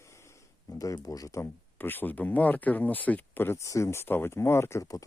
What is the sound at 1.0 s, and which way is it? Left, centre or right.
Speech, left.